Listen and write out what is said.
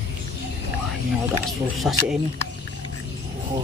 Wah, ini agak susah sih ini.